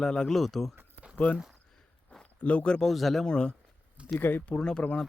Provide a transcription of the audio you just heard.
लागलो होतो, पण लवकर पाऊस झाल्यामुळं ती काही पूर्ण प्रमाणात.